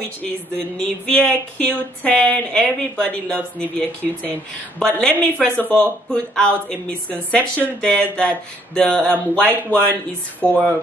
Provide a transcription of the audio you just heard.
Which is the Nivea Q10. Everybody loves Nivea Q10, but let me first of all put out a misconception there that the white one is for